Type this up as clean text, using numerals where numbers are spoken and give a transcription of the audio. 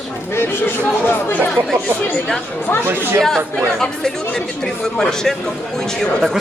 Да? Я абсолютно підтримую Порошенка, купуючи його.